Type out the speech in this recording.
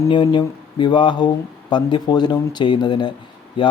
അന്യോന്യം വിവാഹവും പന്തിഭോജനവും ചെയ്യുന്നതിന്.